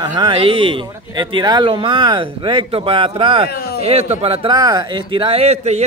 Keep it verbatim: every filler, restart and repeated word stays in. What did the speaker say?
Ajá, ahí. Estirarlo más, recto para atrás, esto para atrás, estirar este y